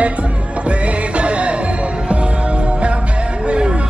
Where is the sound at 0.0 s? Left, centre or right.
Right.